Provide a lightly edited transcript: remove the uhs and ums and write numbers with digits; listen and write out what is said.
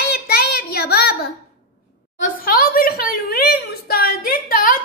طيب يا بابا. أصحابي الحلوين مستعدين.